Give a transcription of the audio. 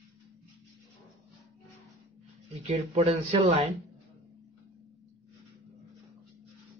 Equipotential line.